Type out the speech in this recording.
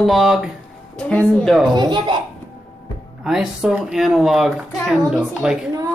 Analog Tendo. ISO analog Tendo. Like.